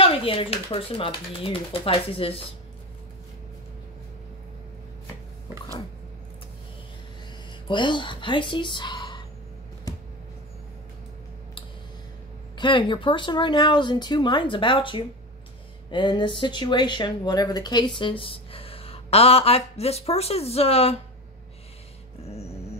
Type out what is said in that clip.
Show me the energy of the person, my beautiful Pisces is. Okay. Well, Pisces. Okay, your person right now is in two minds about you. In this situation, whatever the case is. This person's,